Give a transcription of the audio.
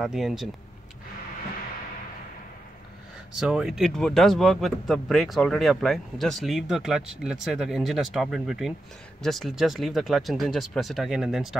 The engine. So it does work with the brakes already applied. Just leave the clutch. Let's say the engine has stopped in between. Just leave the clutch and then just press it again and then start.